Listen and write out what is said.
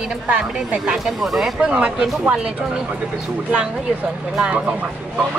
น้ำตาลไม่ได้ใส่สารกันบูดเลยเพิ่งมากินทุกวันเลยช่วงนี้ รังเขาอยู่สวนเขลางเนี่ย